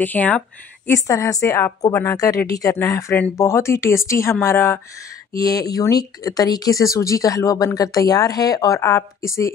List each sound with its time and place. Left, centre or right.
0.0 s speech: left
0.8 s speech: left
5.3 s speech: left